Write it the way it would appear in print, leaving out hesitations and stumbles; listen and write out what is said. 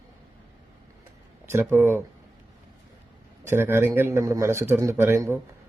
ചിലപ്പോൾ ചില കാര്യങ്ങൾ നമ്മൾ മനസ്സ് തുറന്ന് പറയുമ്പോൾ.